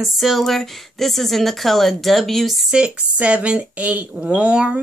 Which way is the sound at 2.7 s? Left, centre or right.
Centre.